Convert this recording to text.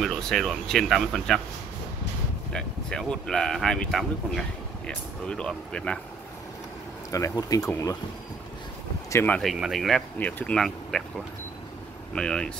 Độ C, độ ẩm trên 80%. Đấy, sẽ hút là 28 lít một ngày đối với độ ẩm Việt Nam. Con này hút kinh khủng luôn. Trên màn hình LED nhiều chức năng đẹp quá. Màn hình.